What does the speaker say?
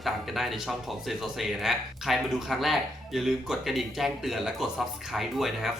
ตามกันได้ในช่องของเซโซเซนะฮะใครมาดูครั้งแรก อย่าลืมกดกระดิ่งแจ้งเตือนและกด subscribe ด้วยนะครับ